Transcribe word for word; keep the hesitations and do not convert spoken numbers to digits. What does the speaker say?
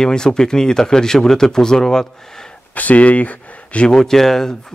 Oni jsou pěkný i takhle, když je budete pozorovat při jejich životě.